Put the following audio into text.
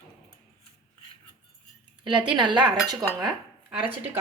எல்லாத்தையும் நல்லா அரைச்சிக்கோங்க. அரைச்சிட்டு.